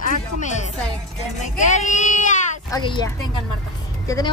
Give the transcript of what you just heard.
A comer. Que me querías. Ok, ya. Tengan, Marta. Ya tenemos.